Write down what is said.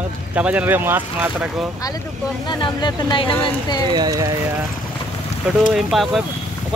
Chaba jan reyo mask ma tana ko. Ale do corona nam le tana ina mente. Iya, iya, iya. Sotu empa okoy